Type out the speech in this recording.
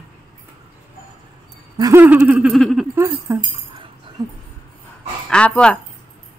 Apa?